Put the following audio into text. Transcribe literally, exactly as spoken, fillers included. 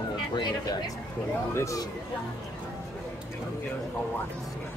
We'll bring that this.